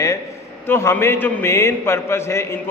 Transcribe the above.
तो हमें जो मेन पर्पस है इनको।